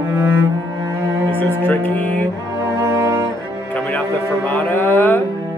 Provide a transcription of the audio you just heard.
This is tricky. Coming off the fermata.